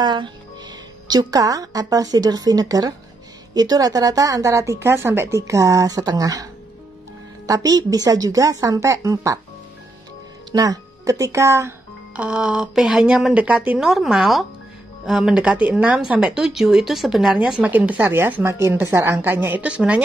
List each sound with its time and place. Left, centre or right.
0.0 s a woman's voice: centre
10.5 s speech: centre